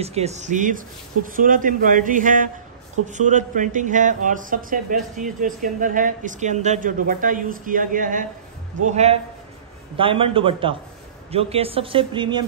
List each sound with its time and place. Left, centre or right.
0.0 s speech: centre